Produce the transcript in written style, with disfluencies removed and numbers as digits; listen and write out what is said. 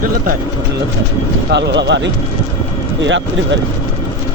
হোটেলে থাকে, সকালবেলা বাড়ি, এই রাত্রি বাড়ি।